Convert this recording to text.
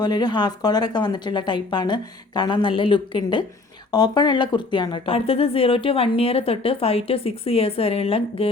ഒരു ഹാഫ് കോളറൊക്കെ വന്നിട്ടുള്ള ടൈപ്പാണ്. കാണാൻ നല്ല ലുക്ക് ഉണ്ട്. ഓപ്പൺ ഉള്ള കുർത്തിയാണ് കേട്ടോ. അടുത്തത് 0 to 1 year തൊട്ട് 5 to 6 years വരെയുള്ള.